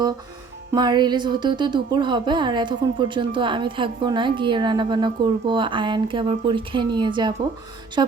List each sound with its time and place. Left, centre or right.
0.7 s speech: centre